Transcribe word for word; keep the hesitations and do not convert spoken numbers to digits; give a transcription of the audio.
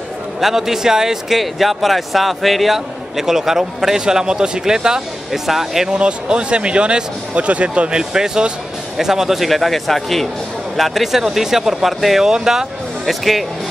La noticia es que ya para esta feria le colocaron precio a la motocicleta, está en unos once millones ochocientos mil pesos esa motocicleta que está aquí. La triste noticia por parte de Honda es que